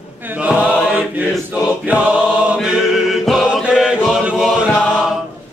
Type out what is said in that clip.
Najpierw stopiamy do tego dwora.